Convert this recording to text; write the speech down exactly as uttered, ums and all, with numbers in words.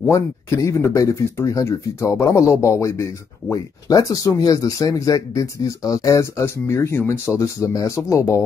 One can even debate if he's three hundred feet tall, but I'm a lowball Way Big's weight. Let's assume he has the same exact densities as us mere humans, so this is a massive lowball.